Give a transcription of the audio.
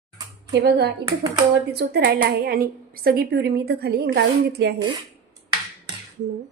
हे बघा, इथं फक्त वरती चोथं राहिलं आहे आणि सगळी प्युरी मी इथं खाली गाळून घेतली आहे.